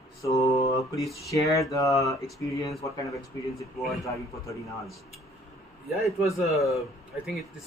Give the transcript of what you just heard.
So could you share the experience, what kind of experience it was driving for 13 hours? Yeah, it was. I think it is.